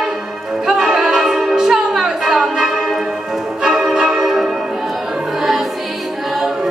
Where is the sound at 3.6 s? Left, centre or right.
Centre.